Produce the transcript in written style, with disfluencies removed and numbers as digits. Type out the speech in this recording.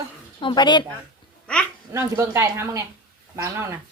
ผมไปดิ น้องสิเบิ่งไก่นะคะมึงเนี่ยบางน้องนะ